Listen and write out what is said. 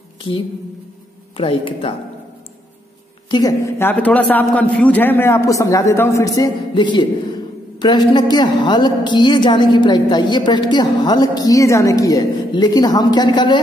की प्रायिकता। ठीक है, यहाँ पे थोड़ा सा आप कंफ्यूज हैं, मैं आपको समझा देता हूं फिर से। देखिए, प्रश्न के हल किए जाने की प्रायिकता, ये प्रश्न के हल किए जाने की है, लेकिन हम क्या निकाल रहे हैं?